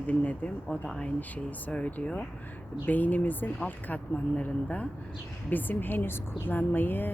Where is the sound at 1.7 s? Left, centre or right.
Left.